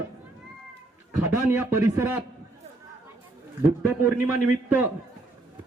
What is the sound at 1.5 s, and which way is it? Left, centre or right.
Speech, centre.